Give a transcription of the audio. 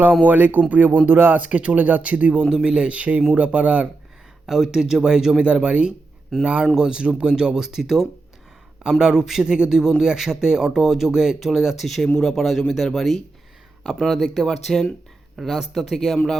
আসসালামু আলাইকুম প্রিয় বন্ধুরা, আজকে চলে যাচ্ছি দুই বন্ধু মিলে সেই মুড়াপাড়ার ঐতিহ্যবাহী জমিদার বাড়ি, নারায়ণগঞ্জ রূপগঞ্জে অবস্থিত। আমরা রূপসী থেকে দুই বন্ধু একসাথে অটো যোগে চলে যাচ্ছি সেই মুড়াপাড়া জমিদার বাড়ি। আপনারা দেখতে পাচ্ছেন রাস্তা থেকে আমরা